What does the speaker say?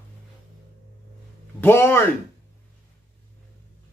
Born.